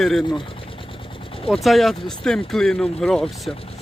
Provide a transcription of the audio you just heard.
Оце я з тим клином грався.